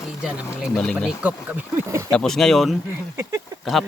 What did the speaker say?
Diyan na magaling. Galing na. Panikop kami. Tapos ngayon, kahapon.